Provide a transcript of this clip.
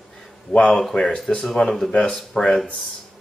Wow, Aquarius, this is one of the best spreads.